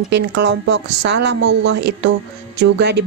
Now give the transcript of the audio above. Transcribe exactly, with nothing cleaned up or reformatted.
Pemimpin kelompok Salamullah itu juga.